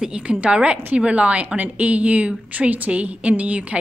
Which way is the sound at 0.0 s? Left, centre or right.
Centre.